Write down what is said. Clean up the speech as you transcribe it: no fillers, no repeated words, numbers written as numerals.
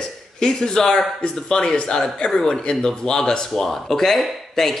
Heath Hussar is the funniest out of everyone in the Vlogga squad, okay? Thank